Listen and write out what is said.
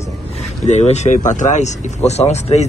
E daí eu eixei pra trás e ficou só uns três.